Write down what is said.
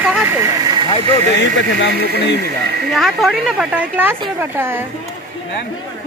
कहाँ थे? भाई तो यहीं पे थे मैम, हम लोग को नहीं मिला। यहाँ थोड़ी ना बटा है, क्लास में बटा है। मैम।